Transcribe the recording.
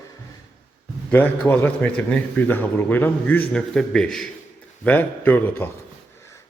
Və kvadrat metrini bir daha vurğulayıram, 100.5 və 4 otaq.